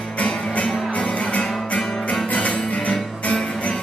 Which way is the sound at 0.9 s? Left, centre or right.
Left.